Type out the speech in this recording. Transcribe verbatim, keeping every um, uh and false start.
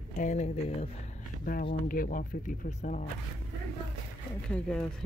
And it is buy one, get one fifty percent off. Okay, guys.